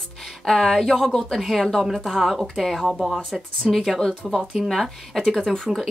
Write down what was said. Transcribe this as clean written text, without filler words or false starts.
Jag har gått en hel dag med detta här och det har bara sett snyggare ut för var timme. Jag tycker att den sjunker.